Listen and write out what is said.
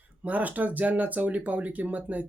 महाराष्ट्रात ज्यांना चवली पावली किंमत नाही.